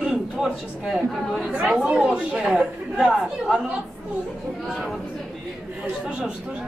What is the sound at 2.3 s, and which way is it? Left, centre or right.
Speech, centre.